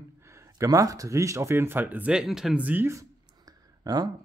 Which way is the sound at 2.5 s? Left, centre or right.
Right.